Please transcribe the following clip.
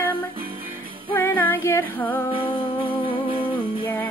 When I get home, yeah.